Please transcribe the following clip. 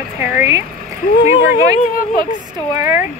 Terry. We were going to a bookstore.